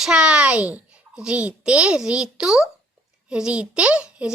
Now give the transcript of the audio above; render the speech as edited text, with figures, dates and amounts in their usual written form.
ঋতে ঋতু, ঋতে।